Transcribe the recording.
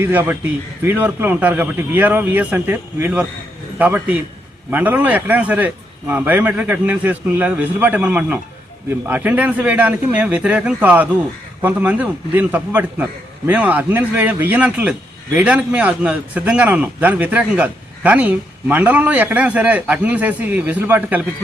కాబట్టి field work లో ఉంటారు కాబట్టి విఆర్ఓ విఎస్ అంటే ఫీల్డ్ వర్క్ కాబట్టి మండలంలో ఎక్కడైనా సరే బయోమెట్రిక్ అటెండెన్స్ వేసుకునేలాగా వెసులుబాటు ఇవ్వమంటున్నాం. అటెండెన్స్ వేయడానికి మేము వ్యతిరేకం కాదు. కొంతమంది దీన్ని తప్పు పడుతున్నారు. మేము అటెండెన్స్ వెయ్యనంటలేదు, వేయడానికి మేము సిద్ధంగానే ఉన్నాం, దానికి వ్యతిరేకం కాదు. కానీ మండలంలో ఎక్కడైనా సరే అటెండెన్స్ వేసి వెసులుబాటు కల్పించ.